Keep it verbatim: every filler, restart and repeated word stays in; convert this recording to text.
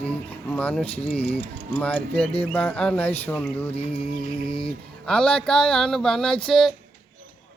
মানুষরি মার পেটে বানাই সুন্দরী। আলাকায় আন বানাইছে।